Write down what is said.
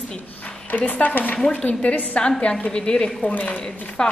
Ed è stato molto interessante anche vedere come di fatto.